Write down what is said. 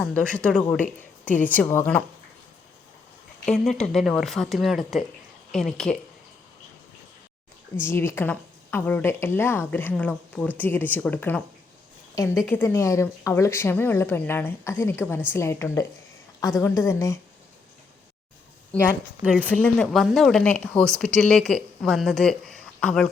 സന്തോഷത്തോടു കൂടി തിരിച്ചു പോകണം. എന്നിട്ടെന്റെ നൂർ ഫാത്തിമയോടൊത്ത് എനിക്ക് ജീവിക്കണം. അവളുടെ എല്ലാ ആഗ്രഹങ്ങളും പൂർത്തീകരിച്ച് കൊടുക്കണം. എന്തൊക്കെ തന്നെയായാലും അവൾ ക്ഷമയുള്ള പെണ്ണാണ്, അതെനിക്ക് മനസ്സിലായിട്ടുണ്ട്. അതുകൊണ്ട് തന്നെ ഞാൻ ഗൾഫിൽ നിന്ന് വന്ന ഉടനെ ഹോസ്പിറ്റലിലേക്ക് വന്നത് അവൾ.